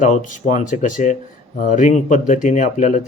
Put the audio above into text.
आहोत स्पॉनचे कसे रिंग पद्धतीने आपल्याला.